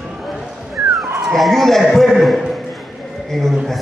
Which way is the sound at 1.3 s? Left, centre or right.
Centre.